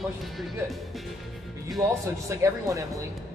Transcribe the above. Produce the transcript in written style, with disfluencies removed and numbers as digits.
Motion's pretty good. But you also, just like everyone, Emily,